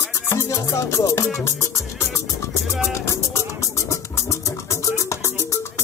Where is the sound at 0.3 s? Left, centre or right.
Left.